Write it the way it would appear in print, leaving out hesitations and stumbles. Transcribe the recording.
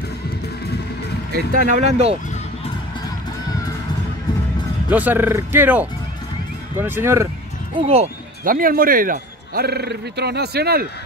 Están hablando los arqueros con el señor Hugo Damián Morera, árbitro nacional.